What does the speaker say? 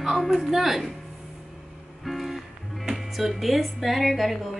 Almost done. So this batter gotta go.